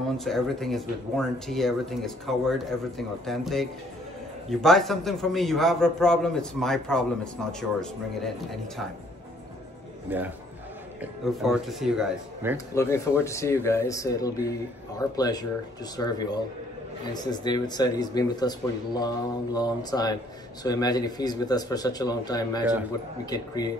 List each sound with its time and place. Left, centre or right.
0.2 s speech: centre
10.0 s a man's voice: centre
12.5 s speech: centre